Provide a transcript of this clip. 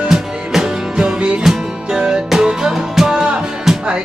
ได้บุญเจ้าบินเจิดอยู่ทั้งฟ้าไอ้